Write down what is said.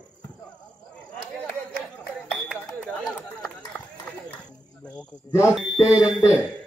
8-2.